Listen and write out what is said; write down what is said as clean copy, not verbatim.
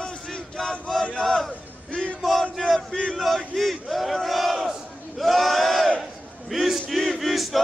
Και αγώνας, η μόνη επιλογή. Εμπρός, λαέ, μη σκύβεις.